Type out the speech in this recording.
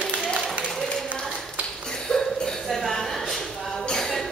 Savannah.